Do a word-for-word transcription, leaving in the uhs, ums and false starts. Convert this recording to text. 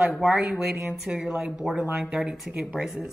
Like, why are you waiting until you're like borderline thirty to get braces?